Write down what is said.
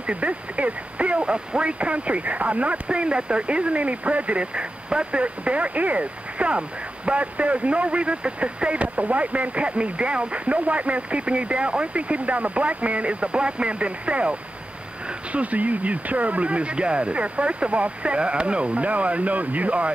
This is still a free country. I'm not saying that there isn't any prejudice, but there is some. But there's no reason to say that the white man kept me down. No white man's keeping you down. Only thing keeping down the black man is the black man themselves. Sister, you terribly misguided. First of all, second, I know. Now I know. You all right.